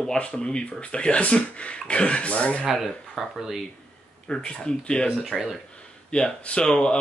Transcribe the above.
Watch the movie first, I guess. Learn how to properly or just give us a trailer. Yeah. So.